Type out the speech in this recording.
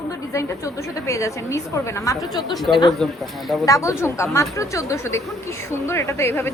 সুন্দর ডিজাইনটা 1400-তে পেয়ে যাচ্ছেন, মিস করবে না, মাত্র 1400-তে। ডাবল ঝুমকা, হ্যাঁ, ডাবল ঝুমকা মাত্র 1400। দেখুন কি সুন্দর, এটা তো এভাবে।